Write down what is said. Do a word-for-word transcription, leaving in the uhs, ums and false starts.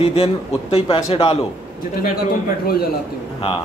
दिन उतने ही पैसे डालो जितने का तुम पेट्रोल जलाते हो। हाँ।